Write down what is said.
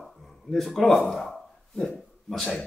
うん、で、そこからはまた、ね、まあ、社員。